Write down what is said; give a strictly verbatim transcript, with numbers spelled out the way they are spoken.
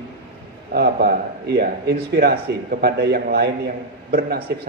Apa? Iya, inspirasi kepada yang lain yang bernasib.